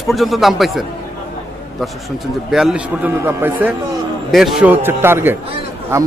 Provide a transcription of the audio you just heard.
পর্যন্ত দাম পাইছেন। দর্শক শুনছেন যে 42 পর্যন্ত দাম পাইছে, 150 হচ্ছে টার্গেট।